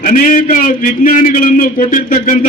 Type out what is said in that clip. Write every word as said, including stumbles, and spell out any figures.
ಅನೇಕ ವಿಜ್ಞಾನಿಗಳನ್ನು ಕೊಟ್ಟಿರ್ತಕ್ಕಂಥ.